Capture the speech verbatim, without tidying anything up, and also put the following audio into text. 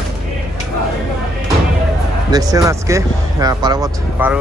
দেখছেন আজকে পার্বত।